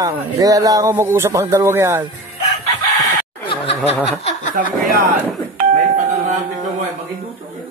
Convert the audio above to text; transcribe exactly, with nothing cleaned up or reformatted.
Kaya lang ako mag-usap ang dalawang yan. Sabi ko yan, may panarapit ko mo, magiduto.